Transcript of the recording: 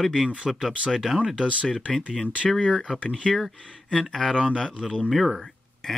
Being flipped upside down, it does say to paint the interior up in here and add on that little mirror.